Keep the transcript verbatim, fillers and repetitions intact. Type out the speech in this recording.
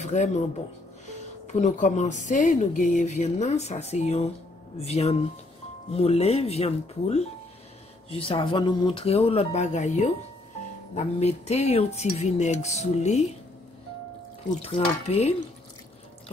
Vrèman bon. Pou nou kòmanse, nou genyen vyann nan, sa se yon vyann moulen, vyann poul. Jis avan nou montre ou lòt bagay yo, n ap mete yon ti vinèg sou li pou tranpe.